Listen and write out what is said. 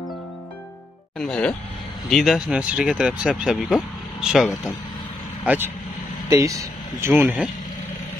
भाइयों, डी दास नर्सरी की तरफ से आप सभी को स्वागतम। आज 23 जून है।